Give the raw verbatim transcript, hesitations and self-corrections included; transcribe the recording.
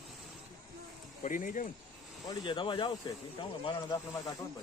પડી નહીં જાવ ને? પડી જાય, દવા જ આવશે. ચિંતા હું, મારાનો દાખલો મારે કાઢવો ને.